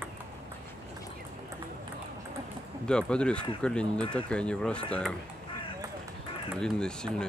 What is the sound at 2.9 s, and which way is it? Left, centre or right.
Speech, centre.